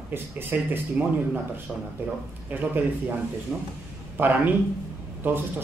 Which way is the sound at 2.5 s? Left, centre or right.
Right.